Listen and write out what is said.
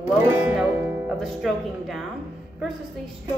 Lowest note of the stroking down versus the stroke.